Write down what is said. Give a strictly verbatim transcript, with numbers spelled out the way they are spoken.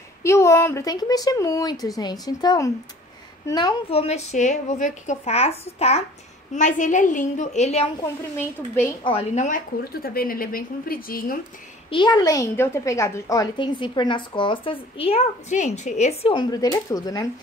E o ombro tem que mexer muito, gente. Então, não vou mexer, vou ver o que que eu faço, tá? Mas ele é lindo, ele é um comprimento bem... Olha, ele não é curto, tá vendo? Ele é bem compridinho. E além de eu ter pegado... Olha, tem zíper nas costas. E, ó, gente, esse ombro dele é tudo, né?